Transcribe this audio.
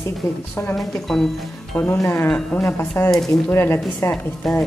Así que solamente con una pasada de pintura la tiza está